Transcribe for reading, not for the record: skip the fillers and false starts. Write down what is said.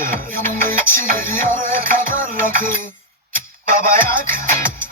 Yanımda içilir yaraya kadar rakı. Baba yak.